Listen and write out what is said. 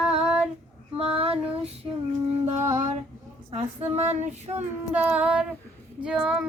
মানুষ সুন্দর, আসমান সুন্দর, জমি।